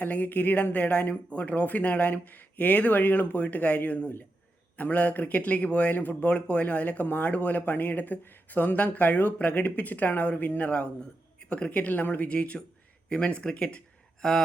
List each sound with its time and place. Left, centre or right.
0.0 s speech: left
14.2 s speech: centre